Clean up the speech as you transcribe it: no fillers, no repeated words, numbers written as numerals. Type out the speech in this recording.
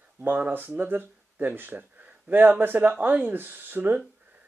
Manasındadır demişler. Veya mesela aynısını